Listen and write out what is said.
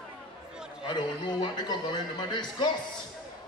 I don't know what the government might discuss.